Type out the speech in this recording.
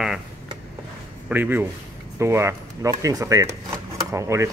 รีวิวตัว Docking Station ของ Orico.